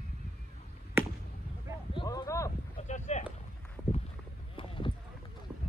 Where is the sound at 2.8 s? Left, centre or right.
Left.